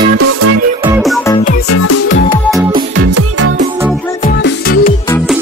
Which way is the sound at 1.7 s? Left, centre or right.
Left.